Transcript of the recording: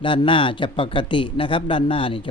ด้านหน้าจะปกตินะครับ ด้านหน้านี่จะ